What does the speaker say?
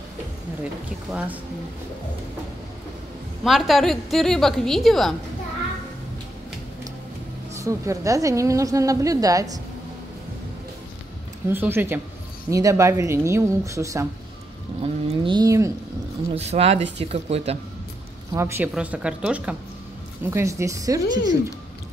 Рыбки классные. Марта, ты рыбок видела? Да. Супер, да? За ними нужно наблюдать. Ну, слушайте, не добавили ни уксуса, ни сладости какой-то. Вообще просто картошка. Ну, конечно, здесь сыр чуть-чуть.